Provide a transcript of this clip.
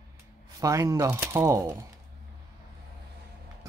Find the hull.